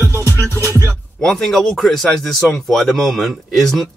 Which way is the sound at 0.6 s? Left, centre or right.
Right.